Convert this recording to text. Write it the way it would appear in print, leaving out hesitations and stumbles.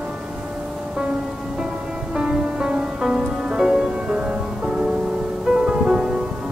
(no speech)